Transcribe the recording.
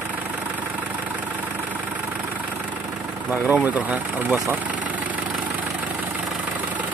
Nagrał trochę arbusa.